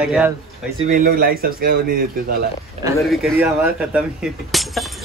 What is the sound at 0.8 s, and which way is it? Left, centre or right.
Speech, right.